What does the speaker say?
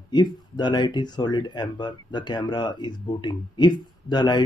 If the light is solid amber, the camera is booting. If the light